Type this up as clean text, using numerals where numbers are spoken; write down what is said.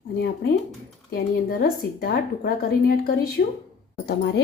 અને આપણે તેની અંદર જ સીધા ટુકડા કરીને એડ કરીશું. તો તમારે